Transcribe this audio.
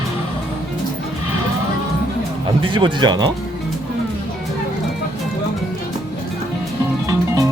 안 뒤집어지지 않아?